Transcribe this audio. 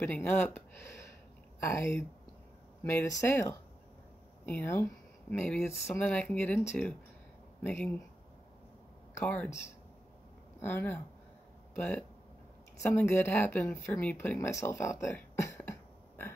Opening up, I made a sale. You know, maybe it's something I can get into, making cards. I don't know. But something good happened for me putting myself out there.